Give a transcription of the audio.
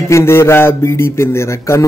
पींदे रा, बीड़ी पींदे रा, कनु।